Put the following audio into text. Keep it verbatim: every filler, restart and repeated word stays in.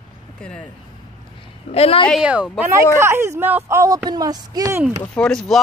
Look at that. And I, Hey yo, before, and I caught his mouth all up in my skin. Before this vlog.